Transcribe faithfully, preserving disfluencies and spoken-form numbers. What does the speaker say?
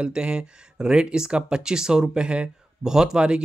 चलते हैं। रेट इसका पच्चीस सौ रुपये है, बहुत वारे की।